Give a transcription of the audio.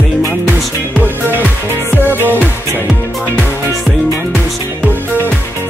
ተይማነሽ ወርቀ ዘቦ፣ ተይማነሽ ተይማነሽ ወርቀ።